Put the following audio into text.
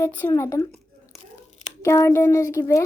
Getirmedim. Gördüğünüz gibi.